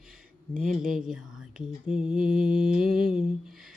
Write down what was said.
ನೆಲೆಯಾಗಿದೆ.